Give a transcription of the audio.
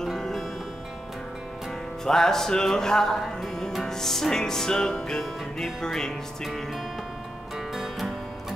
Fly so high and sing so good, and he brings to you.